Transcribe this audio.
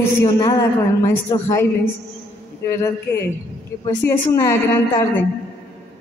Impresionada con el maestro Jaimes. De verdad que pues sí, es una gran tarde.